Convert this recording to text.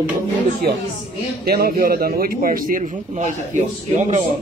Todo mundo aqui, ó. Até 9 horas da noite, parceiro, junto com nós aqui, ó. De ombro a ombro.